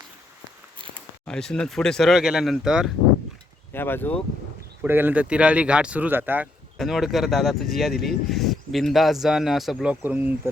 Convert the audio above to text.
हयसूनच पुढे सरळ गेल्यानंतर या बाजू पुढे गेल्यानंतर तिराळी घाट सुरू जाता. धनवडकर दादा तुझी या दिली बिंदास जाण असं ब्लॉक करून.